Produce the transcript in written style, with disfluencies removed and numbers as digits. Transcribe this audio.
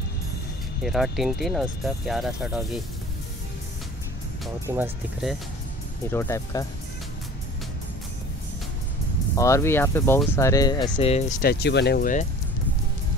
ये रहा टिनटिन और उसका प्यारा सा डॉगी, बहुत ही मस्त दिख रहे, हीरो टाइप का। और भी यहाँ पे बहुत सारे ऐसे स्टैचू बने हुए हैं।